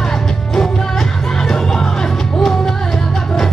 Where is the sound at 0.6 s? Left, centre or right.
Centre.